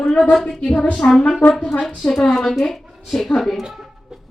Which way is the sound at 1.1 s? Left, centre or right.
Centre.